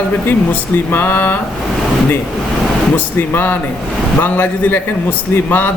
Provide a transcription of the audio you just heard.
আসবে কি মুসলিমানে, মুসলিমানে। বাংলায় যদি লেখেন মুসলিমা।